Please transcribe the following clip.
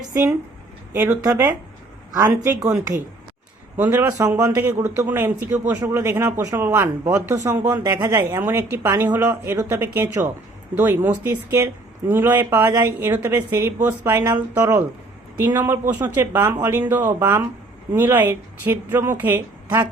Pepsin, এর উত্তর হবে আন্ত্রিক গ্রন্থি। বন্ধুরা, এবার সংবহন থেকে গুরুত্বপূর্ণ এমসিকিউ প্রশ্নগুলো দেখে নাও। প্রশ্ন নম্বর 1, বদ্ধ সংবহন দেখা যায় এমন একটি প্রাণী হলো, এর উত্তর হবে কেঁচো। 2, মস্তিষ্কের নিলয়ে পাওয়া যায়, এর উত্তর হবে সেরিব্রোস্পাইনাল তরল। 3 নম্বর প্রশ্ন হচ্ছে বাম অলিন্দ ও বাম নিলয়ের ছিদ্রমুখে থাকে।